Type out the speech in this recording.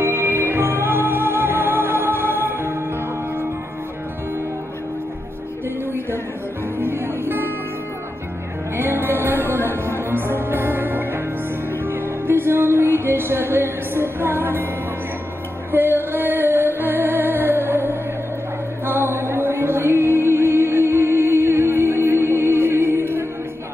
Des nuits d'amour un des chagrins se passent, heureux, à mourir.